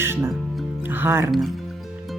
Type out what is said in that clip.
Гарна.